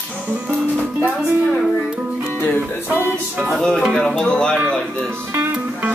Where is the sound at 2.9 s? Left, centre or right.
Right.